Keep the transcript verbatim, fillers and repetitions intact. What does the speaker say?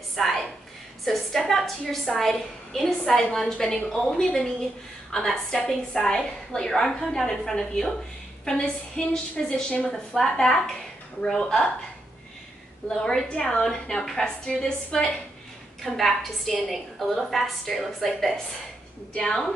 Side. So step out to your side in a side lunge, bending only the knee on that stepping side. Let your arm come down in front of you. From this hinged position with a flat back, row up, lower it down. Now press through this foot, come back to standing. A little faster, it looks like this. Down.